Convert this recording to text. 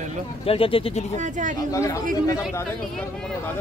चल चल चल चल चलिए।